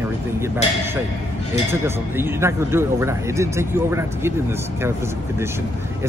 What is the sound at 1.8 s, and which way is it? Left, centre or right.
Speech, centre.